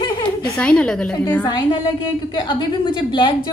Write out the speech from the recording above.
Design अलग अलग है ना? डिज़ाइन अलग है, क्योंकि अभी भी मुझे ब्लैक जो।